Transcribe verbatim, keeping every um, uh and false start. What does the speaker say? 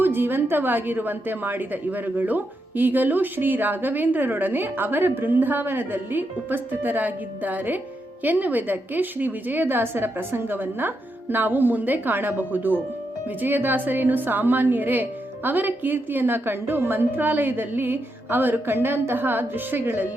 ಜೀವಂತವಾಗಿರುವಂತೆ ಮಾಡಿದ ಇವರುಗಳು ಈಗಲೂ ಶ್ರೀ ರಾಘವೇಂದ್ರರೊಡನೆ ಅವರ ಬೃಂದಾವನದಲ್ಲಿ ಉಪಸ್ಥಿತರಾಗಿದ್ದಾರೆ ಎನ್ನುವುದಕ್ಕೆ ಶ್ರೀ ವಿಜಯದಾಸರ ಪ್ರಸಂಗವನ್ನ ನಾವು ಮುಂದೆ ಕಾಣಬಹುದು. ವಿಜಯದಾಸರೇನು ಸಾಮಾನ್ಯರೇ? ಅವರ ಕೀರ್ತಿಯನ್ನ ಕಂಡು ಮಂತ್ರಾಲಯದಲ್ಲಿ ಅವರು ಕಂಡಂತಹ ದೃಶ್ಯಗಳಲ್ಲಿ.